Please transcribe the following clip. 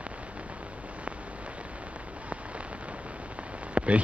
Welche